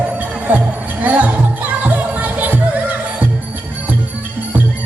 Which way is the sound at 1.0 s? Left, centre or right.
Right.